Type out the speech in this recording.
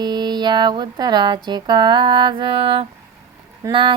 या उत्तराचे काज. नाही.